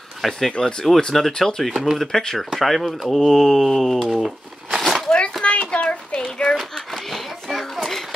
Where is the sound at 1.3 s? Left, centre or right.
Left.